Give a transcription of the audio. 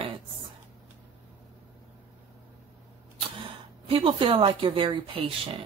People feel like you're very patient.